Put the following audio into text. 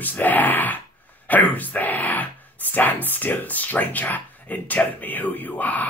Who's there? Who's there? Stand still, stranger, and tell me who you are.